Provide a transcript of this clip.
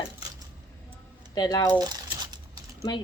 แต่เรา ไม่